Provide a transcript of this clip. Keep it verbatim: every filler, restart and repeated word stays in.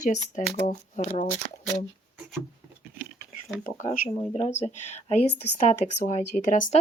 Dwudziestego roku. Już Wam pokażę, moi drodzy. A jest to statek, słuchajcie. I teraz to